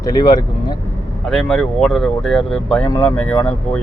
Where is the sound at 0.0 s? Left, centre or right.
Centre.